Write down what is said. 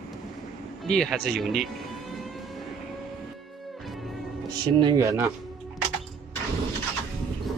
力还是有力。新能源呢？